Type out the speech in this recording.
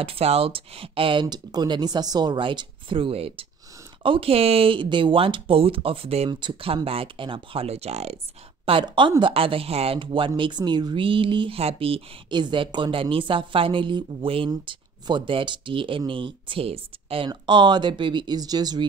Heartfelt, and Qondanisa saw right through it. Okay, they want both of them to come back and apologize. But on the other hand, what makes me really happy is that Qondanisa finally went for that DNA test. And oh, that baby is just really